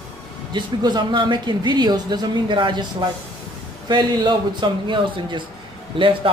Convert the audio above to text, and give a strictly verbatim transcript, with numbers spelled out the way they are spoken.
Just because I'm not making videos doesn't mean that I just like fell in love with something else and just left out.